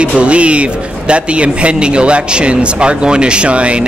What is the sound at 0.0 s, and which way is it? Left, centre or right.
A man's voice, right.